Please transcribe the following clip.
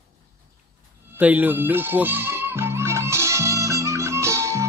Tây Lương Nữ Quốc.